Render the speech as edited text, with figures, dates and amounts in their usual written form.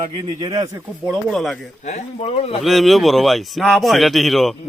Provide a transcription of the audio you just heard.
লাগে নিজেরে আছে খুব বড় বড় লাগে। আপনি এমনিও বড় ভাই। না ভাই। সিলেটি হিরো।